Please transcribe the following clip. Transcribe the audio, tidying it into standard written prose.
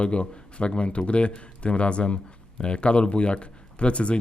Fragmentu gry. Tym razem Karol Bujak precyzyjnie.